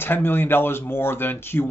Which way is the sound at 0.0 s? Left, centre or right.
Left.